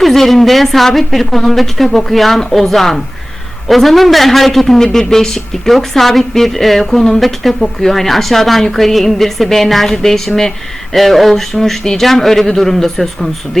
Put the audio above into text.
Üzerinde sabit bir konumda kitap okuyan Ozan. Ozan'ın da hareketinde bir değişiklik yok. Sabit bir konumda kitap okuyor. Hani aşağıdan yukarıya indirse bir enerji değişimi oluşmuş diyeceğim. Öyle bir durumda söz konusu değil.